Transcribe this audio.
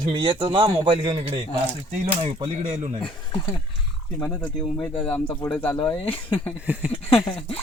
मी येतो ना मोबाईल घेऊन इकडे, असं इथे येलो नाही, पलीकडे येलो नाही. ती म्हणत होती, उमेद आमचा पुढे चालू आहे.